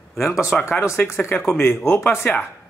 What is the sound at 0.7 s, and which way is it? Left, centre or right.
Speech, left.